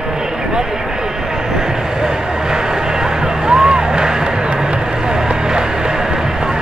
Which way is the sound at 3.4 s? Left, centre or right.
Right.